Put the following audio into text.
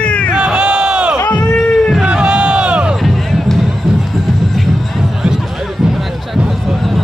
Bravo! Bravo!